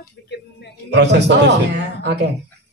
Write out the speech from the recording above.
Proses photoshoot. Oke.